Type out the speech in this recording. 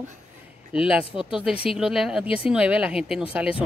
Las fotos del siglo XIX, la gente no sale.